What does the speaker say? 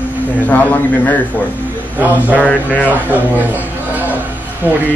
And so how long you been married for? Been married now for 40.